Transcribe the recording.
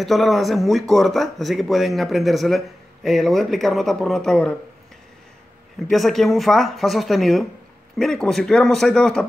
Esta alabanza es muy corta, así que pueden aprendérsela. La voy a explicar nota por nota ahora. Empieza aquí en un fa, fa sostenido. Miren, como si tuviéramos 6 dedos.